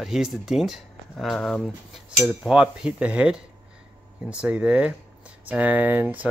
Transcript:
But here's the dent. So the pipe hit the head, you can see there. And so